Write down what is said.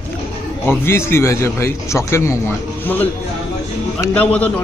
Obviously veg है भाई, chocolate momo है। मगर अंडा हुआ तो।